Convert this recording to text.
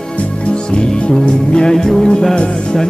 Si tú me ayudas a